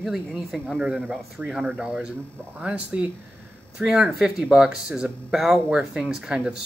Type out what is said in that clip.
Really anything under than about $300. And honestly, 350 bucks is about where things kind of